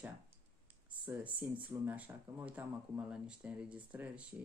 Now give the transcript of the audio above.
Să simți lumea așa, că mă uitam acum la niște înregistrări și